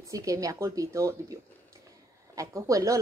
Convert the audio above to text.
Che mi ha colpito di più. Ecco, quello.